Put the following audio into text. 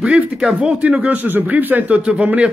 Brief, die kan voor 10 augustus een brief zijn van meneer.